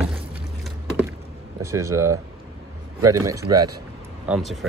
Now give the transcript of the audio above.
This is a Ready Mix Red antifreeze.